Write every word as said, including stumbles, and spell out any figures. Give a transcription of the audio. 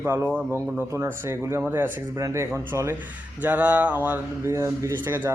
ভালো এবং নতুন আসছে। এগুলি আমাদের এসএক্স ব্র্যান্ডে এখন চলে। যারা আমার বিদেশ থেকে যারা।